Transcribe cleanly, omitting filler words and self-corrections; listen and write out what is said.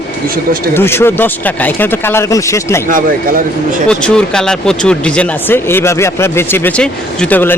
210 টাকা। 210 টাকা। এখানে তো কালারের কোনো শেষ নাই। না ভাই, কালারের কোনো শেষ। প্রচুর কালার, প্রচুর ডিজাইন আছে। এইভাবে আপনারা বেছে বেছে জুতাগুলো।